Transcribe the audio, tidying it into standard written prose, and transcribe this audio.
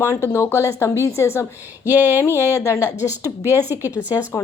బాగుంటుంది. ఓకోలేస్తాం, బీన్స్ వేసాం, ఏమీ వేయద్దండ, జస్ట్ బేసిక్ ఇట్లా చేసుకోండి.